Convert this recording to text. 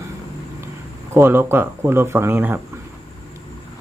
ขั้วลบก็ขั้วลบฝั่งนี้นะครับ